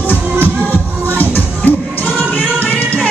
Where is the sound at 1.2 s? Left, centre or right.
Left.